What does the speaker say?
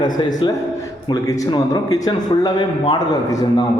சைஸில் உங்களுக்கு கிச்சன் வந்துடும். கிச்சன் ஃபுல்லாகவே மாடுலர் கிச்சன் தான்.